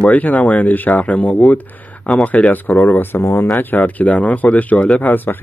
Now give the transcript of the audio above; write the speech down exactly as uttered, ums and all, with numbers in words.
با که نماینده شهر ما بود، اما خیلی از کارا رو واسه ما نکرد که در نوع خودش جالب هست و.